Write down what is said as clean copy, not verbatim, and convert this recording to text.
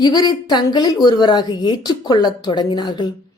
இவரை தங்களில் ஒருவராக ஏற்றுக்கொள்ளத் தொடங்கினார்கள்.